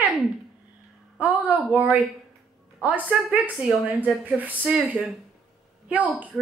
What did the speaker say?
Oh, don't worry. I sent Pixie on him to pursue him. He'll